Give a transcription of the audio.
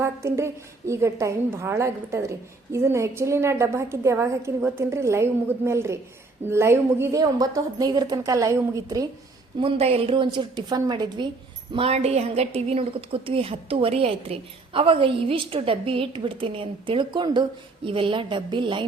ಹಾಕ್ತೀನಿ ರೀ. ಈಗ ಟೈಮ್ ಭಾಳ ಆಗಿಬಿಟ್ಟದ್ರಿ. ಇದನ್ನು ಆ್ಯಕ್ಚುಲಿ ನಾ ಡಬ್ಬ ಹಾಕಿದ್ದೆ ಯಾವಾಗ ಹಾಕಿನಿ ಗೊತ್ತೇನು ರೀ? ಲೈವ್ ಮುಗಿದ್ಮೇಲೆ ರೀ. ಲೈವ್ ಮುಗಿದೆ 9:15ರ ತನಕ ಲೈವ್ ಮುಗೀತ್ರಿ. ಮುಂದೆ ಎಲ್ಲರೂ ಒಂಚೂರು ಟಿಫನ್ ಮಾಡಿದ್ವಿ. ಮಾಡಿ ಹಂಗೆ ಟಿವಿ ನೋಡ್ಕೊತ ಕೂತ್ವಿ. 10:30 ಆಯ್ತು ರೀ. ಅವಾಗ ಇವಿಷ್ಟು ಡಬ್ಬಿ ಇಟ್ಬಿಡ್ತೀನಿ ಅಂತ ತಿಳ್ಕೊಂಡು ಇವೆಲ್ಲ ಡಬ್ಬಿ ಲೈನ್.